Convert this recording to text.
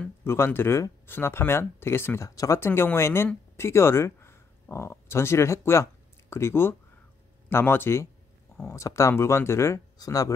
물건들을 수납하면 되겠습니다. 저 같은 경우에는 피규어를 전시를 했고요. 그리고 나머지 잡다한 물건들을 수납을.